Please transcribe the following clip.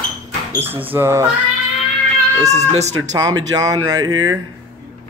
This is Mr. Tommy John right here.